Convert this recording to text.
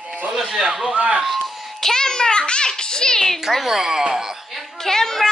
Solo se afloja. Camera action. Camera. Camera.